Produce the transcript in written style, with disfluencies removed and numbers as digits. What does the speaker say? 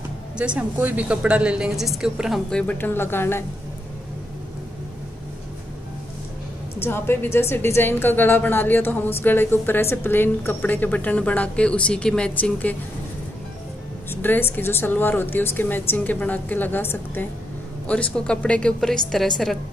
जैसे हम कोई भी कपड़ा ले लेंगे जिसके ऊपर हमको ये बटन लगाना है, जहाँ पे भी जैसे डिजाइन का गला बना लिया तो हम उस गले के ऊपर ऐसे प्लेन कपड़े के बटन बना के उसी की मैचिंग के ड्रेस की जो सलवार होती है उसके मैचिंग के बना के लगा सकते हैं। और इसको कपड़े के ऊपर इस तरह से रख।